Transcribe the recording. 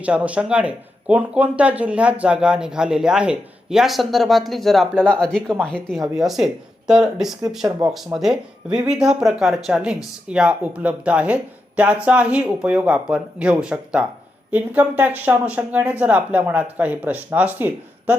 अनुषंगाने कोणकोणत्या जिल्ह्यात जागा निघालेल्या आहेत, या संदर्भातली जर आपल्याला अधिक माहिती हवी असेल तर डिस्क्रिप्शन बॉक्समध्ये विविध प्रकारच्या लिंक्स या उपलब्ध आहेत, त्याचाही उपयोग आपण घेऊ शकता. इन्कम टॅक्सच्या अनुषंगाने जर आपल्या मनात काही प्रश्न असतील तर